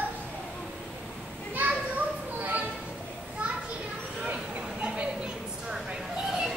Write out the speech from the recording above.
Right? Yeah, you can leave it and you can store it right on.